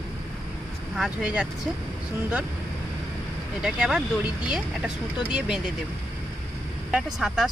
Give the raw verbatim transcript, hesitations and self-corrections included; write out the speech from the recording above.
ভাঁজ হয়ে যাচ্ছে সুন্দর। এটাকে আবার দড়ি দিয়ে একটা সুতো দিয়ে বেঁধে দেব। একটা সাঁতার।